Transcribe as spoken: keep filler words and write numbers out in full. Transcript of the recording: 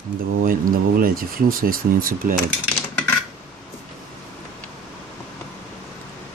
Добавляйте флюса, если не цепляет.